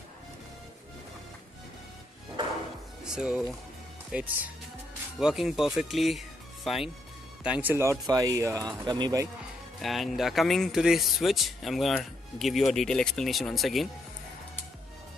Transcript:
So it's working perfectly fine. Thanks a lot for Ramibai. And coming to the switch, I'm gonna give you a detailed explanation once again.